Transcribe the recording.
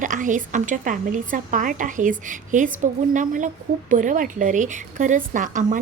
आहेस, आमच्या फॅमिलीचा पार्ट आहेस, हेच बघून ना मला खूप बरं वाटलं रे. खरंच ना आम्हाला.